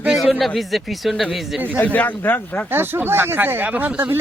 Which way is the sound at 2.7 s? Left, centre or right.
Right.